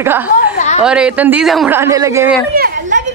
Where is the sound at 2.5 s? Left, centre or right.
Right.